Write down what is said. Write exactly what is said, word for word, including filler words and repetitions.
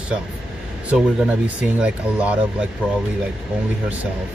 So we're gonna be seeing like a lot of like probably like only herself.